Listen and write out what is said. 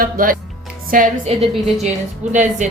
Servis edebileceğiniz bu lezzetli.